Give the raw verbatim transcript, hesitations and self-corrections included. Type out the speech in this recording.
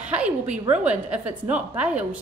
Hay will be ruined if it's not baled.